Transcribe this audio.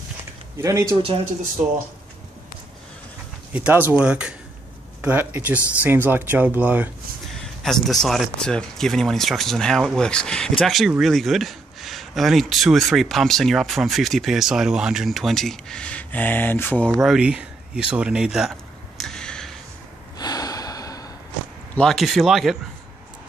You don't need to return it to the store. It does work, but it just seems like Joe Blow hasn't decided to give anyone instructions on how it works. It's actually really good. Only 2 or 3 pumps and you're up from 50 PSI to 120. And for a roadie, you sort of need that. Like if you like it.